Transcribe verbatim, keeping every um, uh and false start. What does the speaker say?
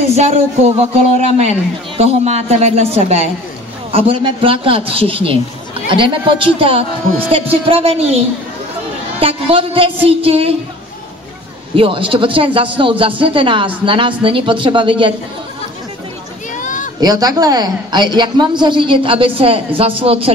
Za ruku okolo ramen, koho máte vedle sebe, a budeme plakat všichni. A jdeme počítat. Jste připravení? Tak od desíti. Jo, ještě potřebujeme zasnout, zasněte nás, na nás není potřeba vidět. Jo, takhle. A jak mám zařídit, aby se zaslo celý?